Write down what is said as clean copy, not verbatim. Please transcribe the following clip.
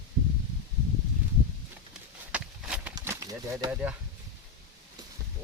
เดี๋ยวเดี๋ยวเดี๋ยวเดี๋ยว